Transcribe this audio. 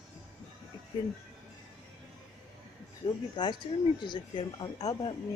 Ich bin so begeistert mit dieser Firma, aber